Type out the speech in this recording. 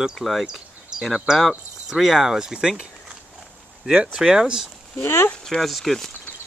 Look like in about 3 hours, we think. Yeah, 3 hours? Yeah. 3 hours is good.